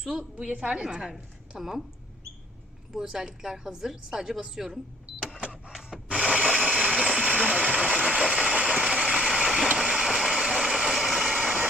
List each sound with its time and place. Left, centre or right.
0.0 s a woman's voice: centre
0.3 s a woman's voice: right; by 1.8 s centre
2.9 s a woman's voice: centre
5.6 s printer: centre
6.1 s mechanisms: centre
7.0 s a sound: right
7.5 s vehicle: right